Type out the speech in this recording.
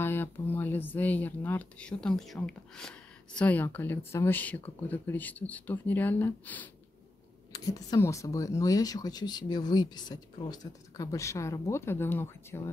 По-моему, Alize, Ярнарт, еще там в чем-то. Своя коллекция. Там вообще какое-то количество цветов нереальное. Это само собой. Но я еще хочу себе выписать просто. Это такая большая работа. Я давно хотела.